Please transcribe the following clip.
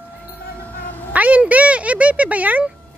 Ay, hindi. Eh, BP ba yan?